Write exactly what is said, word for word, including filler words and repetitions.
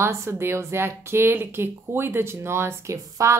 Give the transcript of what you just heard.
Nosso Deus é aquele que cuida de nós, que fala.